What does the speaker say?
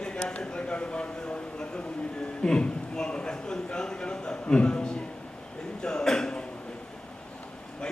Cassette record ಮಾಡಿದ್ರೆ ರಂಗಭೂಮಿ first ಒಂದು ಕ್ರಾಂತಿ ಕಾಣುತ್ತಾ. ಎಂಚ?